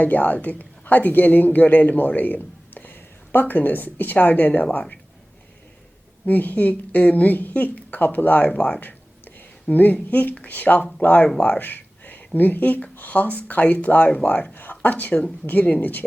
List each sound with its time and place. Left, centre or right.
0.0 s a woman's voice: left
6.2 s a woman's voice: left
14.5 s a sound: left
14.8 s a woman's voice: left